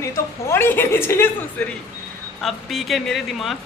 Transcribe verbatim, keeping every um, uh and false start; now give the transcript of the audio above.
नहीं तो होनी ही नहीं चाहिए सुसरी। अब पी के मेरे दिमाग।